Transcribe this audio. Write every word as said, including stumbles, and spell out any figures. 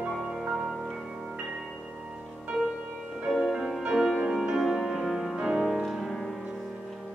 (no speech)